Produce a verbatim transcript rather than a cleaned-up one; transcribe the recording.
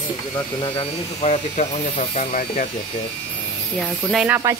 Kita gunakan ini supaya tidak menyebabkan lecet ya guys. Nah, ya, gunain apa.